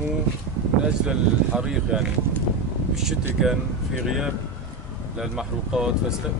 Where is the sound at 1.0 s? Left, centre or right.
Centre.